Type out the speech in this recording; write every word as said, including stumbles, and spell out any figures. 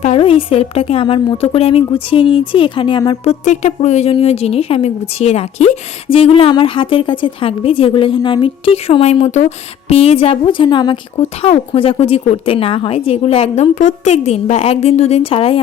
পারো এই সেলফটাকে আমার মতো করে আমি গুছিয়ে নিয়েছি। এখানে আমার প্রত্যেকটা প্রয়োজনীয় জিনিস আমি গুছিয়ে রাখি, যেগুলো আমার হাতের কাছে থাকবে, যেগুলো যেন আমি ঠিক সময় মতো পেয়ে যাব, যেন আমাকে কোথাও খোঁজাখুঁজি করতে না হয়, যেগুলো একদম প্রত্যেক দিন বা একদিন দুদিন ছাড়াই।